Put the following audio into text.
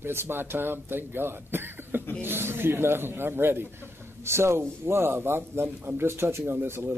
It's my time, thank God. You know, I'm ready. So love, I'm just touching on this a little.